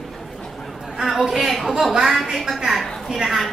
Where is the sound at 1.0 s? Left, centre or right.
Centre.